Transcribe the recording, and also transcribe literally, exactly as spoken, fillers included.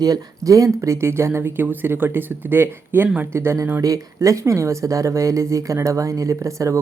ಜಯಂತ್ ಪ್ರೀತಿ ಜಾಹ್ನವಿಗೆ ಉಸಿರು ಕಟ್ಟಿಸುತ್ತಿದೆ. ಏನು ಮಾಡ್ತಿದ್ದಾನೆ ನೋಡಿ. ಲಕ್ಷ್ಮೀ ನಿವಾಸ ಧಾರಾವಾಹಿಯಲ್ಲಿ ಜೀ ಕನ್ನಡ ವಾಹಿನಿಯಲ್ಲಿ ಪ್ರಸಾರವಾಗುವ.